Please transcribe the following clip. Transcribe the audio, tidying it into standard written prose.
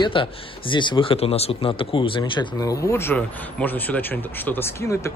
Здесь выход у нас вот на такую замечательную лоджию. Можно сюда что-то скинуть.